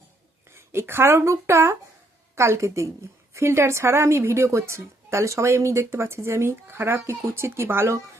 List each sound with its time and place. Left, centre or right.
0.5 s a woman's voice: right